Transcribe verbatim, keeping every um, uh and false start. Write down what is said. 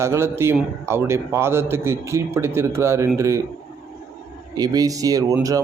சகலத்தையும் அவருடைய பாதத்துக்கு கீழ்ப்படுத்தியிருக்கிறார் என்று எபேசியர் ஒன்றாம்.